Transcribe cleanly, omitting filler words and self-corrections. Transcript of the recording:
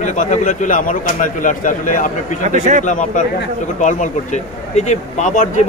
কথাগুলো চলে আমারও কান্নায় চলে আসছে। আসলে আপনার পিছন থেকে দেখলাম আপনার চোখে টলমল করছে। এই যে বাবার যে